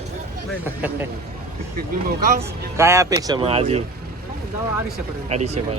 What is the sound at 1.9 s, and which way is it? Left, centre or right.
Speech, right.